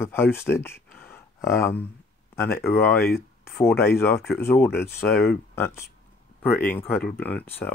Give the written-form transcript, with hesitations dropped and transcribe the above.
for postage, and it arrived 4 days after it was ordered, so that's pretty incredible in itself.